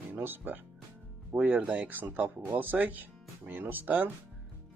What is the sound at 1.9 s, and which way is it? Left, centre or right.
Speech, right.